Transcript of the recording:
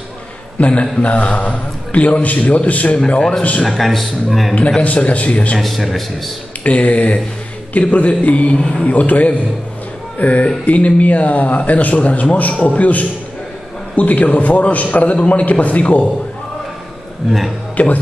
Ναι, να πληρώνεις ιδιώτες με ώρες και να κάνεις εργασίες. Κύριε Πρόεδρε, ο ΤΟΕΒ είναι ένας οργανισμός ο οποίος ούτε κερδοφόρος, αλλά δεν πρέπει να είναι και παθητικό. Ναι. Και